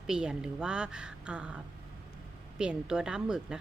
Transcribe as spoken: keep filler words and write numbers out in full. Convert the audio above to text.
เปลี่ยนหรือว่า เปลี่ยนตัวด้ามหมึกนะคะ